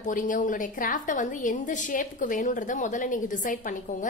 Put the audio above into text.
போறீங்க, உங்களுடைய கிராஃப்டை வந்து எந்த ஷேப்புக்கு வேணுன்றத முதல்ல நீங்க டிசைட் பண்ணிக்கோங்க.